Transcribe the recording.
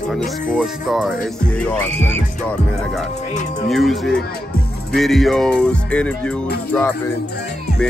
Underscore star, STAR, Sonny Star, man. I got music, videos, interviews dropping. Man,